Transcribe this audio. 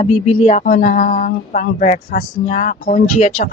Bibili ako ng pang breakfast niya, congee at saka